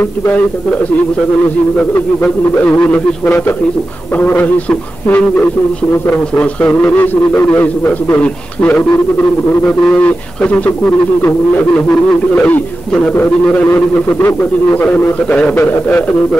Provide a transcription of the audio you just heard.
اتباعي سكر أسيب سكر نسيب سكر أجيب باطل بأي هو النفيس فلا تقيس وهو الرئيس من بأي سوس سوس سوس خير لبيس للأولياء سفاس دوري لأودور بدر بدور بدر خشم سكور لسن كهور نبي نهور من تغلأي جنات أدي نيران ولف الفضل وتدين وخلا ما خطايا برأت.